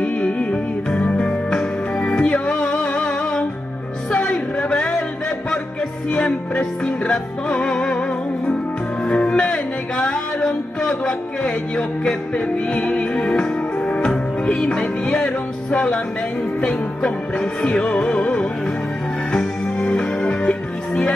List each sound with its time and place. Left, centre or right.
0.0 s music: left
4.1 s a sound: left
6.1 s music: left
9.0 s music: left
19.9 s music: centre